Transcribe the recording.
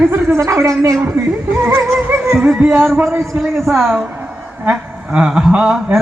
খিচুড়ি দিছে না, ওটা আমি নিয়ে উঠছি। তুমি বিয়ার পরে স্কুলে গেছাও? হ্যাঁ। এর।